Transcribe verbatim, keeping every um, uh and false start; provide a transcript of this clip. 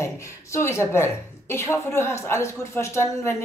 So, Isabel, ich hoffe, du hast alles gut verstanden. Wenn